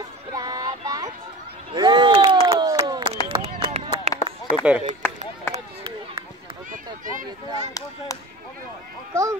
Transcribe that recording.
Správať. Super. Koľko?